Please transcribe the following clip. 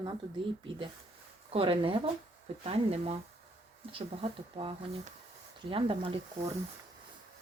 Вона туди і піде. Коренева, питань нема. Дуже багато пагонів. Троянда Малікорн.